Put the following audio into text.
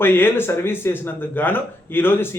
30 ఏళ్ళు సర్వీస్ చేసినందుకు గాను ఈరోజు.